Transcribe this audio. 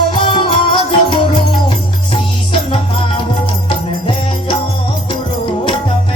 આજ ગુરુ શીશ નમાવું, મને દેજો ગુરુ તમે.